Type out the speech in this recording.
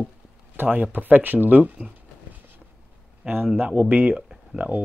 Tie a perfection loop, and that will